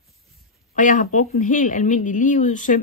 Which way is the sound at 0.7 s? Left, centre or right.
Left.